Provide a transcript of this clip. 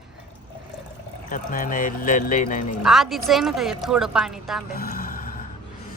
त्यात नाही नाही, लय लय नाही नाही. आधीच आहे ना त्याच्यात थोडं पाणी तांब्यात.